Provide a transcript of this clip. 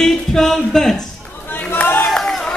12 bets.